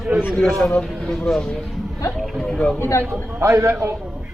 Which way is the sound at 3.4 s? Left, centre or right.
Right.